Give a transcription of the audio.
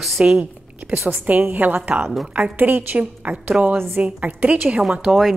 Sei que pessoas têm relatado artrite, artrose, artrite reumatoide.